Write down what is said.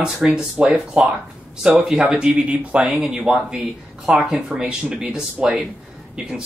On-screen display of clock. So if you have a DVD playing and you want the clock information to be displayed, you can